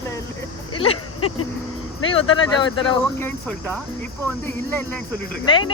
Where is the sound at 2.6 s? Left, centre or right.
Centre.